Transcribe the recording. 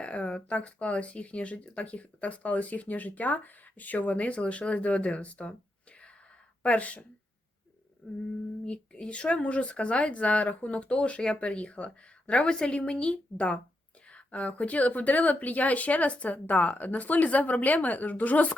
Так склалось їхнє життя, що вони залишились до 11. Перше. І що я можу сказати за рахунок того, що я переїхала? Нравится ли мені? Да. Повторила б ли я ще раз це? Да. Нашло ли за проблеми? Жорстко.